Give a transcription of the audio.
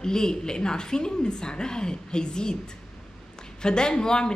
ليه؟ لأن عارفين ان سعرها هيزيد. فده نوع من.